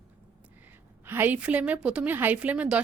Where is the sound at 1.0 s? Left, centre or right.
Centre.